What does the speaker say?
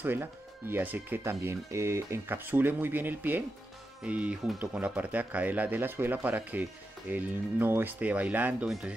Suela y hace que también encapsule muy bien el pie y junto con la parte de acá de la suela para que él no esté bailando. Entonces.